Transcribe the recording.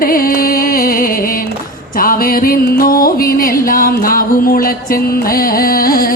ചാവേറിൻ നോവിനെല്ലാം നാവുമുളച്ചെന്ന്.